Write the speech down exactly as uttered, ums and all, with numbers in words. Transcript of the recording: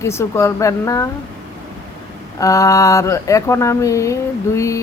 কিছু করবেন না। আর এখন আমি দুই।